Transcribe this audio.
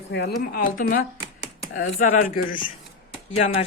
Koyalım. Aldı mı zarar görür. Yanar.